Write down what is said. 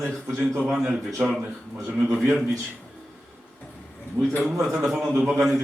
Podziękowaniach wieczornych możemy Go wielbić. Mój numer telefonu do Boga nigdy.